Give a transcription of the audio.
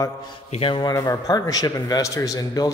Becoming one of our partnership investors in building.